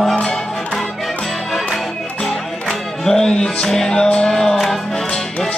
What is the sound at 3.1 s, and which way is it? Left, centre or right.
Music, centre.